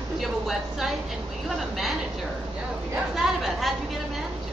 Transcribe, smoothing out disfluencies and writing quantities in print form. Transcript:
Do you have a website? And you have a manager. Yeah, we What's that about? How'd you get a manager?